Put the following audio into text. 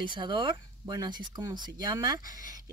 Bueno, así es como se llama.